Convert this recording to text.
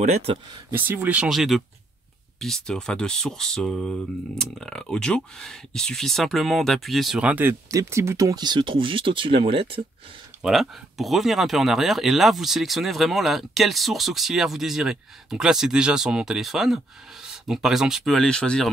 Molette. Mais si vous voulez changer de piste, enfin de source audio, il suffit simplement d'appuyer sur un des petits boutons qui se trouve juste au-dessus de la molette. Voilà, pour revenir un peu en arrière, et là vous sélectionnez vraiment quelle source auxiliaire vous désirez. Donc là c'est déjà sur mon téléphone. Donc par exemple je peux aller choisir